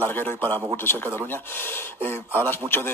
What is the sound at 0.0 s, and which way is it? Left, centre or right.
Speech, left.